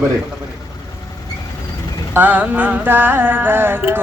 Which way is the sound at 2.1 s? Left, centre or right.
Right.